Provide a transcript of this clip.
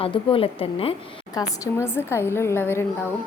അതുപോലെ തന്നെ കസ്റ്റമേഴ്സ് കയ്യിലുള്ളവരുണ്ടാവും.